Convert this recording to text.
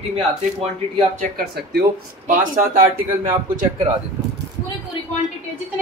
में आते हैं, क्वांटिटी आप चेक कर सकते हो। 5-7 आर्टिकल मैं आपको चेक करा देता हूँ। पूरी पूरी क्वांटिटी है जितने।